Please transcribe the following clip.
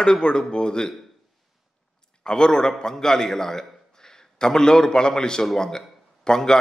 பாடுபடும் போது அவரோட பங்காளிகளாக, தமிழ்ல ஒரு பழமொழி சொல்லுவாங்க, பங்காளி.